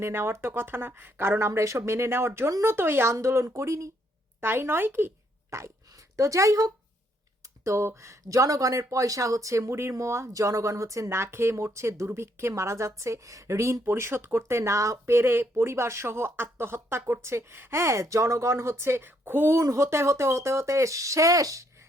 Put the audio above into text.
নেওয়ার তো কথা না, কারণ আমরা এসব মেনে নেওয়ার জন্য তো এই আন্দোলন করিনি, তাই নয় কি? তাই তো যাই হোক, তো জনগণের পয়সা হচ্ছে মুড়ির মোয়া, জনগণ হচ্ছে না খেয়ে মরছে, দুর্ভিক্ষে মারা যাচ্ছে, ঋণ পরিশোধ করতে না পেরে পরিবার সহ আত্মহত্যা করছে। হ্যাঁ, জনগণ হচ্ছে খুন হতে হতে হতে হতে শেষ।